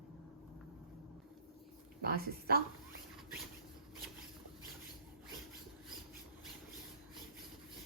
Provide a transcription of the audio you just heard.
맛있어?